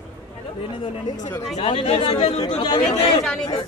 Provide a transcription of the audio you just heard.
लेने दो, लेने दो। जाने दो राजन, उनको जाने दे। जाने दो।